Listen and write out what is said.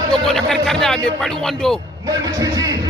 Dogo na karkar da mai farin wando. Mai mutunci.